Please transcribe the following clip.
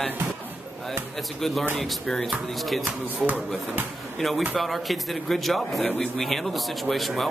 It's a good learning experience for these kids to move forward with. And, you know, we felt our kids did a good job of that. We handled the situation well.